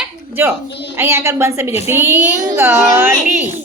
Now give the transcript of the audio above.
જો, અહીંયા આગળ બનશે બીજું ઢીંગલી.